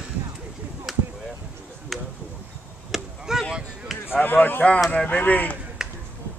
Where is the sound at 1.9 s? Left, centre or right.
Centre.